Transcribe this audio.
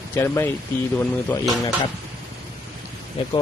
จะไม่ตีโดนมือตัวเองนะครับ แล้วก็